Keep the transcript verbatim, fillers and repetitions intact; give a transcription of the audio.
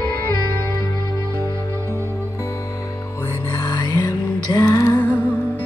When I am down.